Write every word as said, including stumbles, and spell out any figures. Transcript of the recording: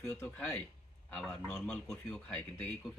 তো খাই, আবার নর্মাল কফিও খাই, কিন্তু এই কফি।